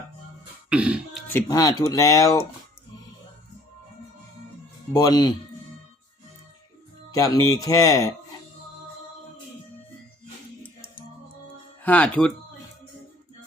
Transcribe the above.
15 ชุดแล้ว บน จะมีแค่ 5 ชุด